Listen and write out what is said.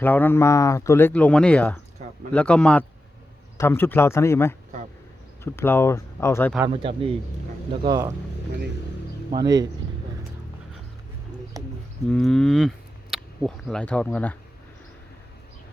เพลานั้นมาตัวเล็กลงมานี่เหรอ ครับมัน แล้วก็มาทำชุดเพลาทางนี้อีกไหม ครับ ชุดเพลาเอาสายพานมาจับนี่อีก ครับ แล้วก็ มานี่ มานี่ นี่ขึ้นมา โอ้หลายทอดเหมือนกันนะ